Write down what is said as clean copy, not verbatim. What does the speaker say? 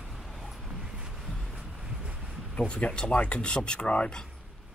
Don't forget to like and subscribe.